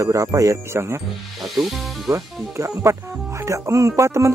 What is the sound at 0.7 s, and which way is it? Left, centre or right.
Speech, right.